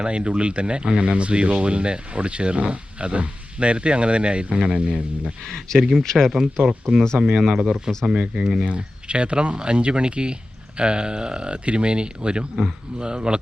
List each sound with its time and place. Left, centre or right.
0.0 s speech: right
5.4 s speech: centre
7.3 s speech: centre
8.6 s speech: right